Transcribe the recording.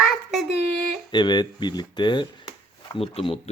Atmadı. Evet, birlikte mutlu mutlu.